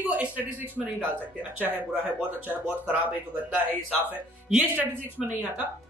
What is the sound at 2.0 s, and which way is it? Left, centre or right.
Speech, right.